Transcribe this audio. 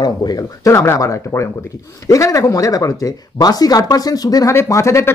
অঙ্ক হয়ে গেল। চলো আমরা আবার একটা পরের অঙ্ক দেখি। এখানে দেখো মজার ব্যাপার হচ্ছে বার্ষিক 8% সুদের হারে 5,000 টাকা।